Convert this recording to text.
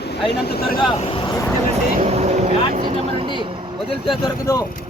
అయినంత త్వరగా తీసుకెళ్ళండి. ఫ్యాన్సీ నెంబర్ అండి, వదిలితే దొరకదు.